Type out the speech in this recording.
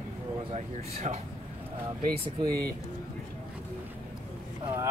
Where was I here? So basically,